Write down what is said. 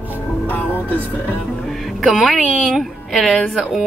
I want this forever. Good morning. It is